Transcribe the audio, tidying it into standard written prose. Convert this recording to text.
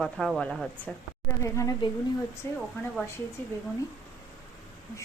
কথাও বলা হচ্ছে। দেখো এখানে বেগুনি হচ্ছে, ওখানে বসিয়েছি বেগুনি।